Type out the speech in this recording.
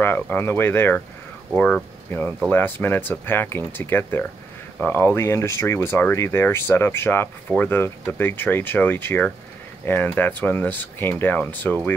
Route on the way there, or the last minutes of packing to get there. All the industry was already there, set up shop for the big trade show each year, and that's when this came down. So we